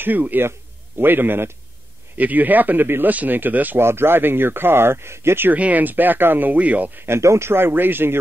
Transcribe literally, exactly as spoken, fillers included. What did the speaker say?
Two, if... Wait a minute. If you happen to be listening to this while driving your car, get your hands back on the wheel and don't try raising your